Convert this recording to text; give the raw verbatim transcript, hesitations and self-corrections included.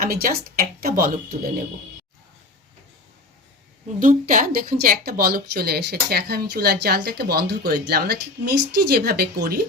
আমি জাস্ট একটা বলক তুলে নেব। দুধটা দেখুন যে একটা বলক চলে এসেছে। এখন আমি চুলার জালটাকে বন্ধ করে দিলাম। আমরা ঠিক মিষ্টি যেভাবে করি।